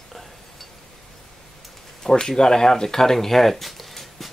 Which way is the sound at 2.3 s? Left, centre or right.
Left.